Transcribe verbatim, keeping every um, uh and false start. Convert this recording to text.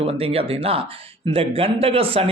வந்தீங்க அப்படின்னா இந்த கண்டக சனி.